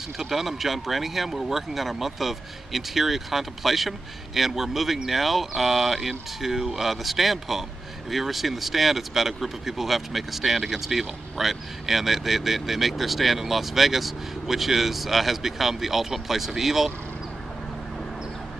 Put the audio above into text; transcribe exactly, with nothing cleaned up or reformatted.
Until Done. I'm John Brantingham. We're working on our month of interior contemplation, and we're moving now uh, into uh, the Stand poem. If you've ever seen The Stand, it's about a group of people who have to make a stand against evil, right? And they, they, they, they make their stand in Las Vegas, which is uh, has become the ultimate place of evil.